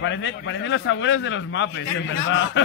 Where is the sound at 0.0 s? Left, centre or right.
Left.